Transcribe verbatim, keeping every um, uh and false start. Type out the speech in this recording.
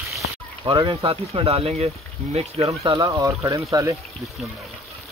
और अभी हम साथ ही इसमें डालेंगे मिक्स गरम मसाला और खड़े मसाले। बिस्मिल्लाह।